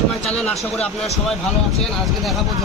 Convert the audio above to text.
Channel, আশা করি আপনারা সবাই ভালো আছেন। আজকে দেখাবো।